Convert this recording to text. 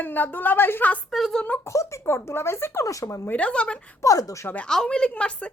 না দুলাভাই, স্বাস্থ্যের জন্য ক্ষতিকর। দুলাভাই যে কোনো সময় মরে যাবেন, পরে দোষ হবে আওয়ামী লীগ মারছে।